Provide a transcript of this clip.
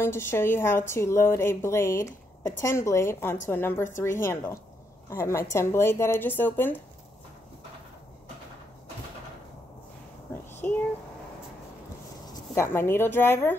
Going to show you how to load a blade, a 10 blade, onto a number 3 handle. I have my 10 blade that I just opened right here. Got my needle driver.